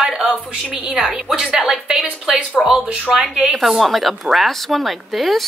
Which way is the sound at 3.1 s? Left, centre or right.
Centre.